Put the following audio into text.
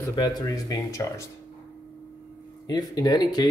The battery is being charged. If in any case